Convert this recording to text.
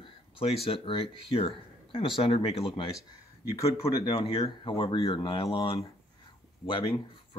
Place it right here, kind of centered, make it look nice. You could put it down here, however, your nylon webbing.